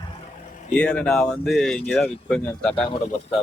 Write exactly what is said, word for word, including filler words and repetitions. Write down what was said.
கீரை நான் வந்து இங்கே தான் விற்பேங்க, தட்டாங்கோட்டை பஸ் ஸ்டாப்.